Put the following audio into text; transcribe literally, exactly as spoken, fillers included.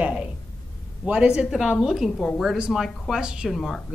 What is it that I'm looking for? Where does my question mark go?